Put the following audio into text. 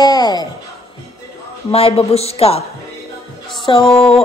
My babushka. So.